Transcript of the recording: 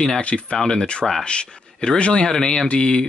I actually found in the trash. It originally had an AMD